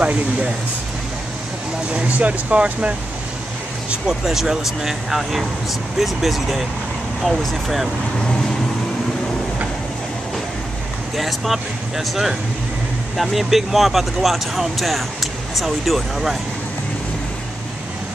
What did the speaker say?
Getting gas. You see all these cars, man? It's your boy Pleasure Ellis, man, out here. It's a busy, busy day. Always and forever. Gas pumping, yes sir. Now me and Big Mar about to go out to hometown. That's how we do it, all right.